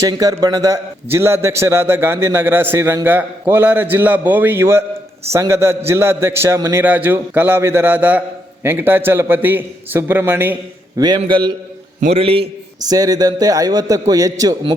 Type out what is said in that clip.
ಶಂಕರ್ ಬಣದ ಜಿಲ್ಲಾಧ್ಯಕ್ಷರಾದ ಗಾಂಧಿನಗರ ಶ್ರೀರಂಗ, ಕೋಲಾರ ಜಿಲ್ಲಾ ಬೋವಿ ಯುವ ಸಂಘದ ಜಿಲ್ಲಾಧ್ಯಕ್ಷ ಮುನಿರಾಜು, ಕಲಾವಿದರಾದ ವೆಂಕಟಾಚಲಪತಿ, ಸುಬ್ರಹ್ಮಣಿ, ವೇಮ್ಗಲ್ ಮುರಳಿ ಸೇರಿದಂತೆ 50ಕ್ಕೂ ಹೆಚ್ಚು.